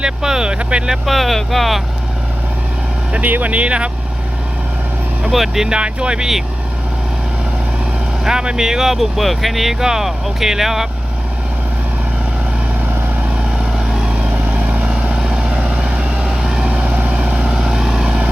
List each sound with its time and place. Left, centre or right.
0.0 s speech: centre
0.9 s speech: centre
3.1 s speech: right
5.3 s speech: centre
5.6 s speech: centre
8.2 s speech: centre
13.7 s vehicle: centre
14.2 s vehicle: right
16.6 s vehicle: right
17.2 s vehicle: centre